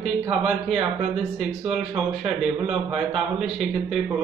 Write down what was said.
খাবার খেয়ে আপনাদের সেক্সুয়াল সমস্যা ডেভেলপ হয়, তাহলে সেক্ষেত্রে কোনো